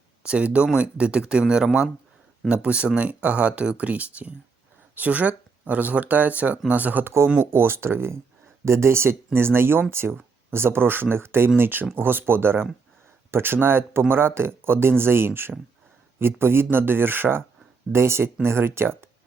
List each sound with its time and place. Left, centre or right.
0.2 s speech: right
7.0 s speech: right
7.3 s speech: right
17.9 s speech: right